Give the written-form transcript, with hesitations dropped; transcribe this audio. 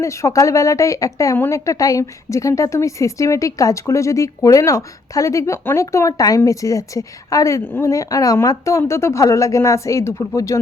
সকালবেলাটাই একটা এমন একটা টাইম যেখানটা তুমি সিস্টেমেটিক কাজগুলো যদি করে নাও, তাহলে দেখবে অনেক তোমার টাইম বেঁচে যাচ্ছে। আর মানে আর আমার তো অন্তত ভালো লাগে না এই দুপুর পর্যন্ত।